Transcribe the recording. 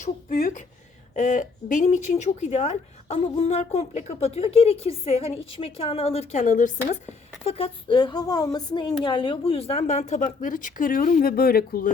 Çok büyük. Benim için çok ideal ama bunlar komple kapatıyor. Gerekirse hani iç mekanı alırken alırsınız. Fakat hava almasını engelliyor. Bu yüzden ben tabakları çıkarıyorum ve böyle kullanıyorum.